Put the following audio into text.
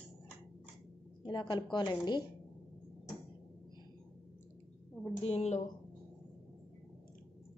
ఇలా కలుపుకోవాలండి. ఇప్పుడు దీనిలో